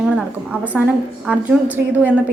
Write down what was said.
നടക്കും. അവസാനം അർജുൻ ശ്രീതു എന്ന.